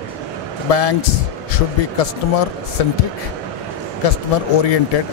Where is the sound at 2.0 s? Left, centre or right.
Left.